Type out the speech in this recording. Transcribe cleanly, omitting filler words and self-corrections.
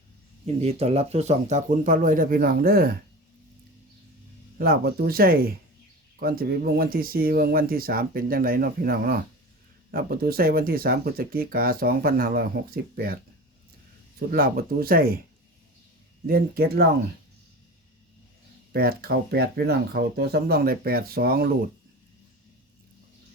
ยินดีต้อนรับสู่ช่องตาขุนพารวยเด้อพี่น้องเด้อ ลาวประตูชัย ก่อนจะไปเบิ่งวันที่ 4 เบิ่งวันที่ 3 เป็นจังไดเนาะพี่น้องเนาะ ลาวประตูชัยวันที่ 3 พฤศจิกา 2568 ชุดลาวประตูชัย เด่น 7 รอง 8 เข้า 8 พี่น้อง เข้าตัวสำรองได้ 82 รูด